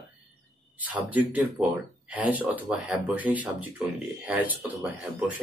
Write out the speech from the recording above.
সাবজেক্টের পর হ্যাজ অথবা হ্যাভ বসাই, সাবজেক্ট অনুযায়ী হ্যাজ অথবা হ্যাভ বসাই।